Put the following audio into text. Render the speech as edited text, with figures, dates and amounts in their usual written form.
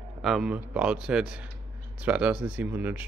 Bauzeit 2700